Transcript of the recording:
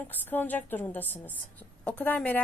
Kıskanılacak durumdasınız. O kadar merak.